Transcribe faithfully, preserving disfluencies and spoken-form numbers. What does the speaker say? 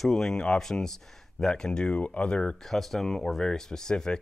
Tooling options that can do other custom or very specific.